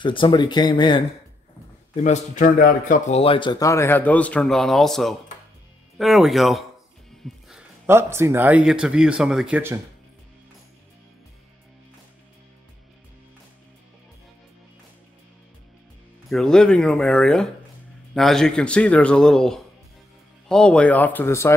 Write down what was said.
Said somebody came in. They must have turned out a couple of lights. I thought I had those turned on also. There we go. Oh, see, now you get to view some of the kitchen. Your living room area. Now, as you can see, there's a little hallway off to the side.